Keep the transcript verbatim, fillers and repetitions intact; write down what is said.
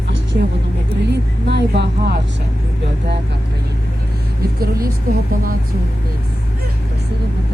А ще в одному крилі найбагатша бібліотека країни. Від королівського палацу вниз. Красивими.